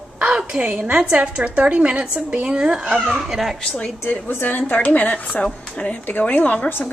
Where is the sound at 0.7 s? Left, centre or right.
Right.